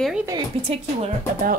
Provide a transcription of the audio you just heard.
Very, very particular about